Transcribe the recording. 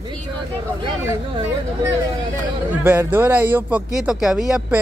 Verdura y un poquito que había,